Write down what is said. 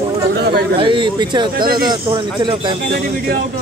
भाई पीछे दादा दादा थोड़ा नीचे लो।